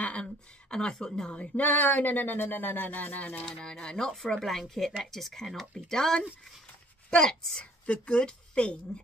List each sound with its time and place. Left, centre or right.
0.0 s a sound: left
0.7 s a woman's voice: left
1.6 s speech: left
3.6 s a woman's voice: centre